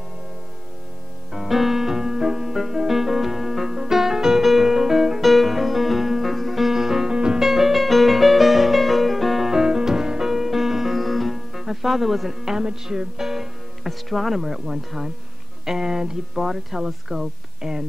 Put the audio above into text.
My father was an amateur astronomer at one time, and he bought a telescope and